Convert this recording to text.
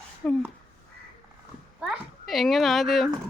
എങ്ങനെ ആദ്യം?